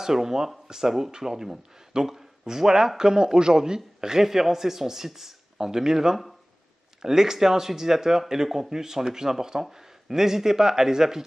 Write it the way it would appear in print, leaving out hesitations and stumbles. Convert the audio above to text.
Selon moi, ça vaut tout l'or du monde. Donc voilà comment aujourd'hui référencer son site en 2020. L'expérience utilisateur et le contenu sont les plus importants. N'hésitez pas à les appliquer.